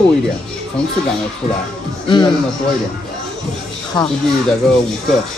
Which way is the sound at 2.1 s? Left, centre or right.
Centre.